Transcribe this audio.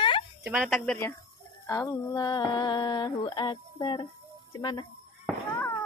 Cuman takbirnya? Allahu Akbar. Gimana?